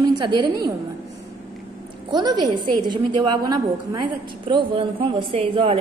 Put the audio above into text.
Brincadeira nenhuma. Quando eu vi a receita, já me deu água na boca, mas aqui provando com vocês, olha.